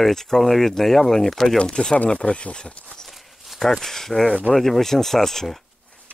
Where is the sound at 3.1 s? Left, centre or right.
Centre.